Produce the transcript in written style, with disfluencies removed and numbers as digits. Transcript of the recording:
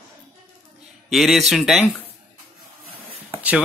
Aeration tank. చివరి.